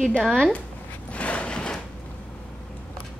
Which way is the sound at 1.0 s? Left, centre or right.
Left.